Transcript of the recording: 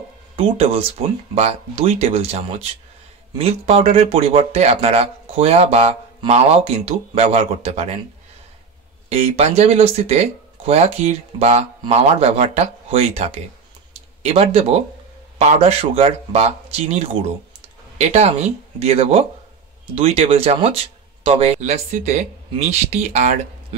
2 table spoon বা 2 table চামচ। Milk পাউডারের পরিবর্তে আপনারা খোয়া বা মাওয়াও কিন্তু ব্যবহার করতে পারেন। এই পাঞ্জাবি লস্যিতে খোয়া ক্ষীর বা মাওয়ার ব্যবহারটা হয়েই থাকে। এবার দেব পাউডার সুগার বা চিনির গুঁড়ো। এটা আমি দিয়ে দেব 2 টেবিল চামচ। তবে লস্যিতে মিষ্টি আর